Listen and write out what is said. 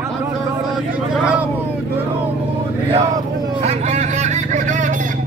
همسان‌سازی کجا بود؟ دروغ بود، ریا بود. همسان‌سازی کجا بود؟